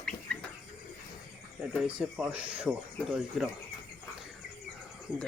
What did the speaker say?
এটা হচ্ছে 510 গ্রাম।